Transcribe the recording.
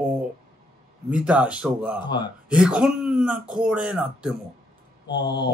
う見た人が、こんな高齢になっても。